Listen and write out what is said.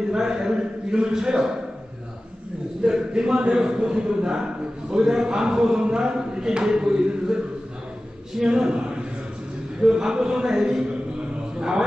앱을 이름을 쳐요. 근데 데모한 대로 보신 겁니다. 거기다가 반포성당 이렇게 이제 뭐 예를 들어서 치면은 그 반포성당 앱이 나와요.